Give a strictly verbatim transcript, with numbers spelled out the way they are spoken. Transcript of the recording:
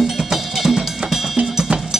(no speech)